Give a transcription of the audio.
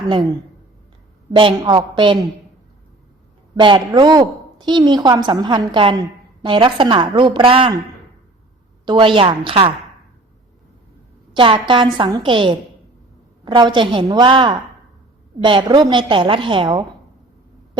1 แบ่งออกเป็น แบบรูปที่มีความสัมพันธ์กันในลักษณะรูปร่าง ตัวอย่างค่ะ จากการสังเกต เราจะเห็นว่า แบบรูปในแต่ละแถว